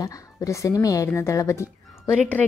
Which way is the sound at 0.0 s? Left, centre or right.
Left.